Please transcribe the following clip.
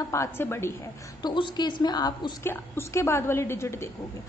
5 से बड़ी है, तो उस केस में आप उसके बाद वाली डिजिट देखोगे।